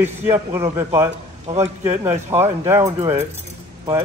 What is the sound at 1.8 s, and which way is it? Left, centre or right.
Speech, centre.